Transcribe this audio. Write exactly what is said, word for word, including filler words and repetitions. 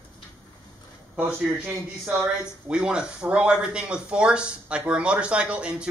Posterior chain decelerates. We want to throw everything with force, like we're a motorcycle, into